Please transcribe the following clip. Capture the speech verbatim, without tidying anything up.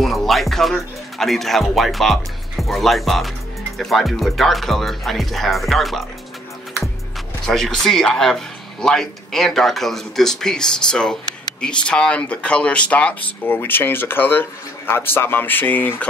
Doing a light color, I need to have a white bobbin or a light bobbin. If I do a dark color, I need to have a dark bobbin. So as you can see, I have light and dark colors with this piece. So each time the color stops or we change the color, I stop my machine, come